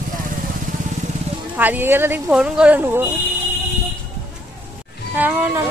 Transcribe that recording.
হারিয়ে গেলে ঠিক ফোন করে নেবো। এখন।